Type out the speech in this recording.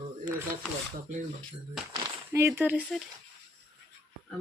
ಇದು ರೀ ಸರ್.